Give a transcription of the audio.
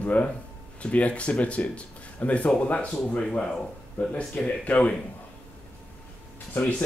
To be exhibited. And they thought, well, that's all very well, but let's get it going. So he said,